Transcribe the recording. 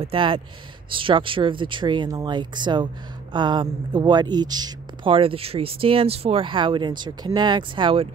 With that, structure of the tree and the like. So what each part of the tree stands for, how it interconnects, how it